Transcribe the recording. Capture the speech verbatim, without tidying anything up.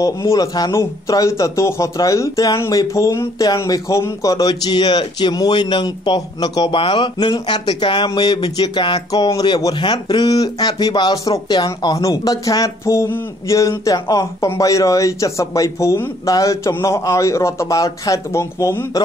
មូលដ្ឋាននោះត្រូវទទួលខុសត្រូវទាំងមេភូមិទាំងមេឃុំ ក៏ដូចជាជាមួយនឹងប៉ុស្តិ៍នគរបាល និងអធិការមេបញ្ជាការកងរាជអាវុធហត្ថ ឬអភិបាលស្រុកទាំងអស់នោះ។ ដាច់ខាតភូមិយើងទាំងអស់ប្រាំបីរយចិតសិបបីភូមិ ដែលចំណុះឲ្យរដ្ឋបាលខេត្តត្បូងឃ្មុំ។